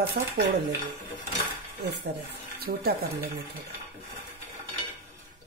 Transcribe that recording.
सा फोड़ लेंगे इस तरह से, छोटा कर लेंगे थोड़ा।